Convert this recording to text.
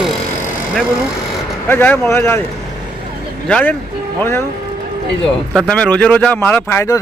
નહીં બોલવું? એ જાય મોડા, જાય જાજે ને મોડું. તો તમે રોજે રોજ આ મારો ફાયદો.